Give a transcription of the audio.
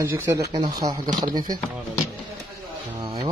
Injecteur اللي لقيناه حق خاربين فيه. ايوا.